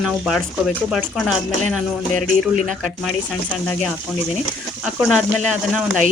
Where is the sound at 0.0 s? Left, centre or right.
Centre.